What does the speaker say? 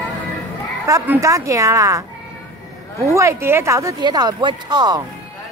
他唔敢行啦，不会跌倒，这跌倒也不会痛。